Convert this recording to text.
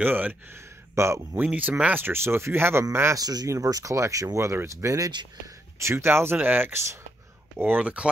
Good, but we need some Masters. So if you have a Masters Universe collection, whether it's vintage, 2000X, or the